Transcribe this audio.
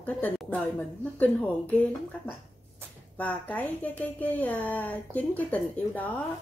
Cái tình cuộc đời mình nó kinh hồn ghê lắm các bạn. Và chính cái tình yêu đó.